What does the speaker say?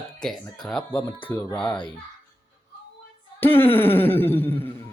แกะนะครับว่ามันคืออะไร